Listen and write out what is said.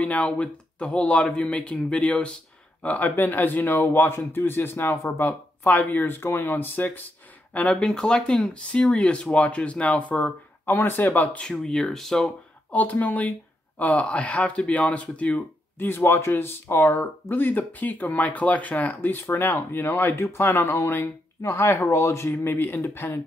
Now with the whole lot of you making videos. I've been, as you know, a watch enthusiast now for about 5 years, going on 6, and I've been collecting serious watches now for, I want to say, about 2 years. So ultimately, I have to be honest with you, these watches are really the peak of my collection, at least for now. You know, I do plan on owning, you know, high horology, maybe independent.